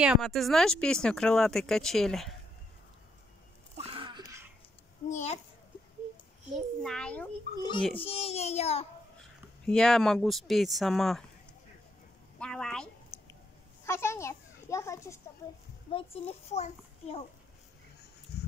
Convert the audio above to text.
А ты знаешь песню «Крылатые качели»? Да. Нет, не знаю. Включи ее. Я могу спеть сама. Давай. Хотя нет, я хочу, чтобы твой телефон спел.